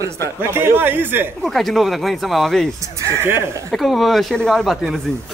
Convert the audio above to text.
Vai queimar aí, Zé. Vamos colocar de novo na corrente só mais uma vez? Você quer? É que eu achei legal ele batendo assim.